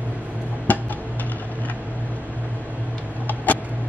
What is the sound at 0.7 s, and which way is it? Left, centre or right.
Music, left.